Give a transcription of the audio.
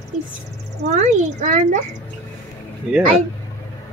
It's flying on the. Yeah.